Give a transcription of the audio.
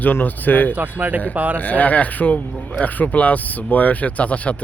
জন হচ্ছে চশমাটা কি পাওয়ার আছে? 100 প্লাস বয়সের চাচার সাথে।